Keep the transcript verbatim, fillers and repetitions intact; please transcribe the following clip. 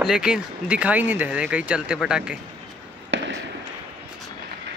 लेकिन दिखाई नहीं दे रहे कहीं चलते पटाखे।